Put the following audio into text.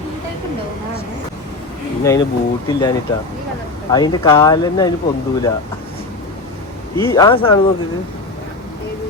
പിന്നെ അതിന് ബൂട്ടില്ലാനിട്ടാ, അതിന്റെ കാലന്നെ അതിന് പൊന്തൂല. ഈ ആ സാധനം നോക്കിട്ട്.